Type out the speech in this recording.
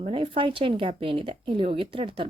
ಆಮೇಲೆ ಈ 5 chain gap ಏನಿದೆ ಇಲ್ಲಿ ಹೋಗಿ ಥ್ರೆಡ್.